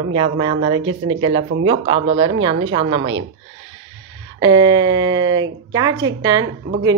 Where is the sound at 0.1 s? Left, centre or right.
Centre.